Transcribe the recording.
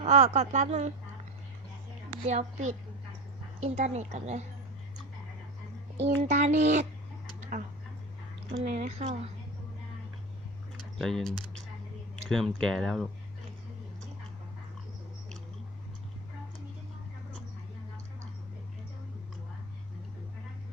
ออกก่อนแป๊บนึง เดี๋ยวปิดอินเทอร์เน็ตก่อนเลย อินเทอร์เน็ต เอ้าทำไมไม่เข้าอ่ะ ใจเย็น เครื่องมันแก่แล้วลูก